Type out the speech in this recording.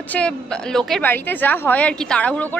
হচ্ছে লোকের বাড়িতে যা হয় আর কি, তাড়াহুড়ো করে।